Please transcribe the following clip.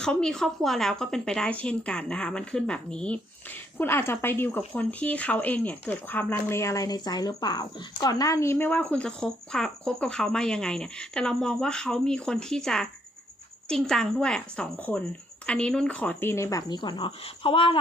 เขามีครอบครัวแล้วก็เป็นไปได้เช่นกันนะคะ มันขึ้นแบบนี้ คุณอาจจะไปดีลกับคนที่เขาเองเนี่ยเกิดความลังเลอะไรในใจหรือเปล่า ก่อนหน้านี้ไม่ว่าคุณจะคบกับเขามายังไงเนี่ย แต่เรามองว่าเขามีคนที่จะ จริงจังด้วยสองคน อันนี้นุ่นขอตีในแบบนี้ก่อนเนาะ เพราะว่า